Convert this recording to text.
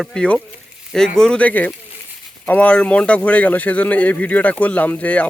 প্রিয়। এই গরু দেখে আমার মনটা ভরে গেল, সেজন্য এই ভিডিওটা করলাম যে।